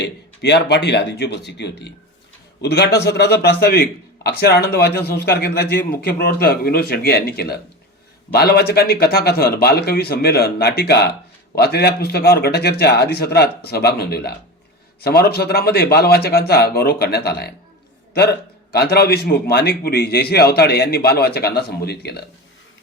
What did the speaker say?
PR Patil आदींची उपस्थिती होती. उद्घाटन सत्राचं प्रास्ताविक अक्षर आनंद वाचन संस्कार केंद्राचे मुख्य प्रवर्तक विनोद शेंडगे यांनी केलं. बालवाचकांनी कथाकथन, बालकवी संमेलन, नाटिका, वाचलेल्या पुस्तकावर गटचर्चा आदी सत्रात सहभाग नोंदवला. समारोप सत्रामध्ये बालवाचकांचा गौरव करण्यात आला आहे. तर कांतराव देशमुख, माणिकपुरी, जयश्री अवताडे यांनी बालवाचकांना संबोधित केलं.